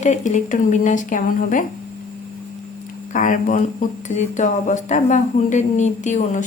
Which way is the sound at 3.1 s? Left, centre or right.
Left.